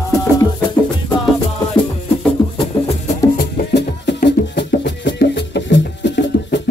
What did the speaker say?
(no speech)